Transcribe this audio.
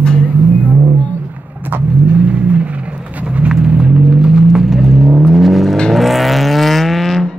(no speech)